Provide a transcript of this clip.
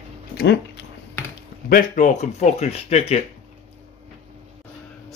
Bisto can fucking stick it.